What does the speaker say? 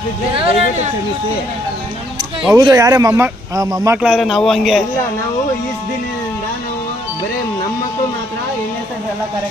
ದಯವಿಟ್ಟು ಕ್ಷಮಿಸಿ. ಹೌದು, ಯಾರೇ ಮೊಮ್ಮಕ್ಕಳಾದ್ರೆ ನಾವು ಹಂಗೆ. ಇಲ್ಲ, ನಾವು ಇಷ್ಟು ದಿನದಿಂದ ನಾವು ಬರೇ ನಮ್ಮ ಮಕ್ಕಳು ಮಾತ್ರ NSS ಎಲ್ಲ ಕಾರ್ಯಕ್ರಮ.